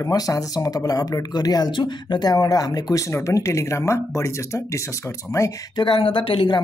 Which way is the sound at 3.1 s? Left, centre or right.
Left.